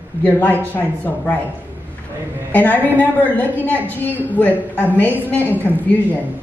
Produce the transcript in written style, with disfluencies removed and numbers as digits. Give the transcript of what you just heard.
Your light shines so bright. Amen. And I remember looking at G with amazement and confusion.